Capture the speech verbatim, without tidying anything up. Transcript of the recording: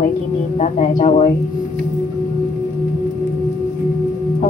會見面，多謝再會。